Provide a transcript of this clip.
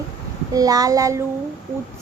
লাল আলু।